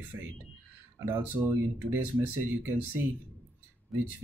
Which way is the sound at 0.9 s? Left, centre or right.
Right.